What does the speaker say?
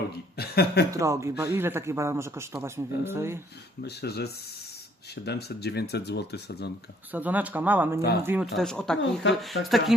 Drogi, bo ile taki banan może kosztować mniej więcej? Myślę, że z 700-900 zł sadzonka. Sadzoneczka mała, my nie mówimy tutaj już o takich, No, z takimi.